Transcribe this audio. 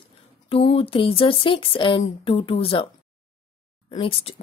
2 3s are 6 and 2 2s are. Next